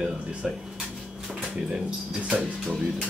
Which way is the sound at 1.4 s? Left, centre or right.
Centre.